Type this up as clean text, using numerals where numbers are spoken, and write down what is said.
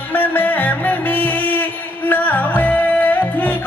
แม่แม่ไม่มี หน้าเวที